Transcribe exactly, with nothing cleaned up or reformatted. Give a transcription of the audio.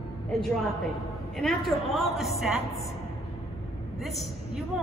And dropping. And after all the sets, this, you won't.